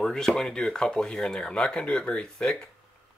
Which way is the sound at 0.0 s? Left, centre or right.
Centre.